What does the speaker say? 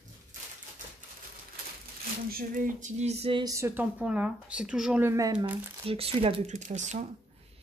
Donc je vais utiliser ce tampon-là. C'est toujours le même, hein. J'ai que celui-là de toute façon.